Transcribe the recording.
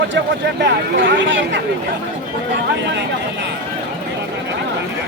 கொஞ்சம்.